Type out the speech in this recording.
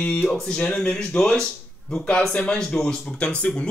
oxigênio é menos 2, do cálcio é mais 2, porque está no segundo.